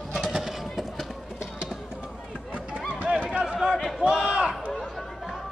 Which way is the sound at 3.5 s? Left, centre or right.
Centre.